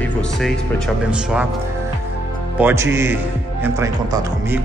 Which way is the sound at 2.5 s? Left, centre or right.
Centre.